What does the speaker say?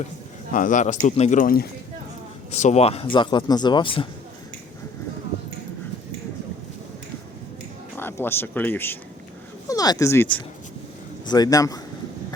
А зараз тут Негроні. Сова заклад називався. А площа Коліївщини. Ну, давайте звідси зайдемо.